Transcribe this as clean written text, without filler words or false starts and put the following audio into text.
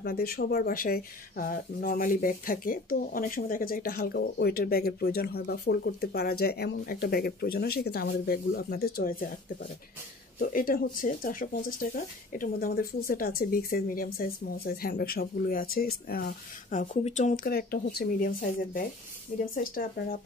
আপনাদের সবার বাসায় নর্মালি ব্যাগ থাকে, তো অনেক সময় দেখা যায় একটা হালকা ওয়েটের ব্যাগের প্রয়োজন হয় বা ফোল্ড করতে পারা যায় এমন একটা ব্যাগের প্রয়োজন হয়, সেক্ষেত্রে আমাদের ব্যাগগুলো আপনাদের চয়েসে রাখতে পারেন। তো এটা হচ্ছে 450 টাকা। এটার মধ্যে আমাদের ফুল সেট আছে, big size, medium size, small size handbag সবগুলোই আছে। খুবই চমৎকার একটা হচ্ছে মিডিয়াম সাইজের ব্যাগ। মিডিয়াম সাইজটা আপনারা